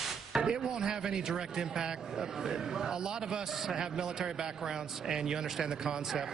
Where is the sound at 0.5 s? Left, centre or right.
Right.